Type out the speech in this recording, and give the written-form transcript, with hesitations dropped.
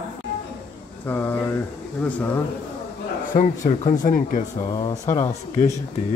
자, 이것은 성철 큰스님께서 살아 계실 때.